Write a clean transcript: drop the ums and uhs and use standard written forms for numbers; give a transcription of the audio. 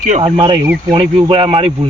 આજ મારે એવું પાણી પીવું પડે, આ મારી ભૂલ.